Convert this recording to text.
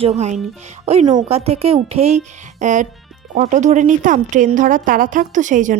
হয়নি। ওই নৌকা থেকে উঠেই অটো ধরে নিতাম, ট্রেন ধরার তাড়া থাকতো সেই জন্য।